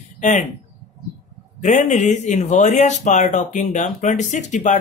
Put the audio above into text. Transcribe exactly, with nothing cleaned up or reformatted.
And granaries in various parts of kingdom. twenty-six departments.